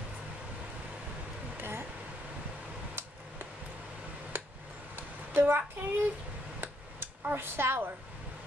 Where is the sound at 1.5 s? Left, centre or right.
Right.